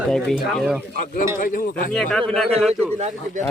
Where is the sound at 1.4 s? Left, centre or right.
Left.